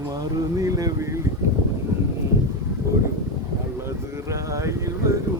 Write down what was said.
മറുനിലവിളിക്കും ഒരു അളതിറായിൽ വരും.